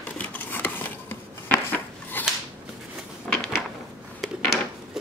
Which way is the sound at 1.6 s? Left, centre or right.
Left.